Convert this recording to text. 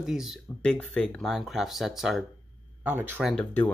These BigFig Minecraft sets are on a trend of doing.